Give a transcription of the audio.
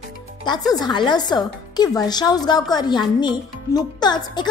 त्याचं झालं असं की वर्षा उसगावकर यांनी नुकतंच एका